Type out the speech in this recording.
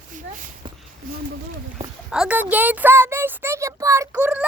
Aga GTA 5'teki parkurlar.